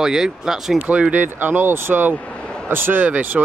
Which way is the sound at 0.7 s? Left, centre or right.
Right.